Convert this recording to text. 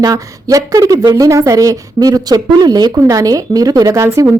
ఎక్కడికి వెళ్ళినా సరే మీరు చెప్పులు లేకుండానే మీరు తిరగాల్సి ఉంటుంది.